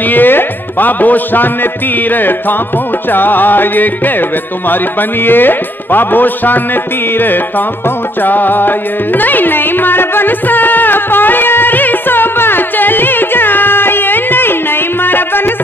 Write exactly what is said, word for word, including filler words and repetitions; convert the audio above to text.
ये बाबोशा ने तीर था पहुंचाए, कहवे तुम्हारी बनिए बाबोशा ने तीर था पहुंचाए। नहीं नहीं मार बनसा पायरी शोभा चली जाए, नहीं नहीं मार।